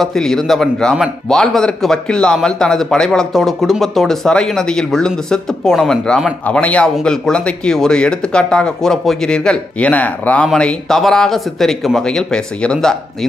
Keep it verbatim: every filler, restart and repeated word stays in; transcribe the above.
இருந்தவன் ராமன். வாழ்வதற்கு வக்கில்லாமல் தனது படைபலத்தோடு குடும்பத்தோடு சரயு நதியில் விழுந்து செத்து போனவன் ராமன். அவனையா உங்கள் குழந்தைக்கு ஒரு எடுத்துக்காட்டாக கூறப்போகிறீர்கள் என ராமனை தவறாக சித்தரிக்கும் வகையில் பேசியிருந்தார்.